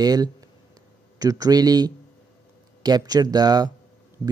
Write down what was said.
To truly capture the.